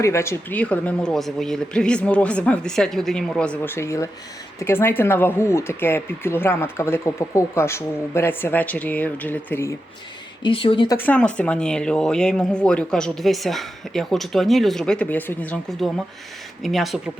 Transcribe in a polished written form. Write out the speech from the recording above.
Ввечері приїхали, ми морозиво їли. Привіз морозиво, ми в 10 годині морозиво ще їли. Таке, знаєте, на вагу, таке пів кілограма, така велика упаковка, що береться ввечері в джелатерії. І сьогодні так само з цим аньєлло. Я йому говорю, кажу: дивися, я хочу ту аньєлло зробити, бо я сьогодні зранку вдома і м'ясо пропало.